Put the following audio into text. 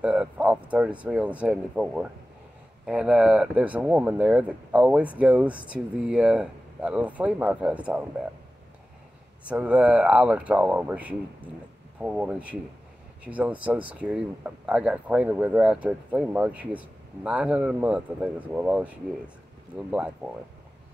Off of 33 on 74. And there's a woman there that always goes to the that little flea market I was talking about. So I looked all over. She, poor woman, she's on Social Security. I got acquainted with her out there at the flea market. She is 900 a month, I think is what all she is. Little black woman.